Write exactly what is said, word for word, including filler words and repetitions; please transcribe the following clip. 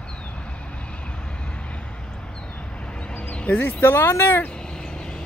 Is he still on there?